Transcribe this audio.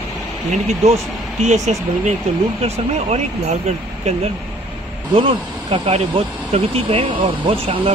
यानी कि दो TSS बन रहे हैं, एक तो लूणकरणसर में और एक लालगढ़ के अंदर। दोनों का कार्य बहुत प्रगति पे है और बहुत शानदार।